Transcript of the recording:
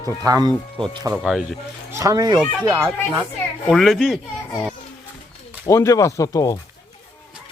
또 다음 또 차로 가야지. 3회 없지? 아, 나, already? 어. 언제 봤어 또?